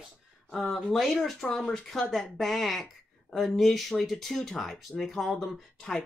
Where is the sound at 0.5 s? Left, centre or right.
Centre.